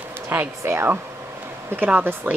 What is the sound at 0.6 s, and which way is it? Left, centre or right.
Speech, right.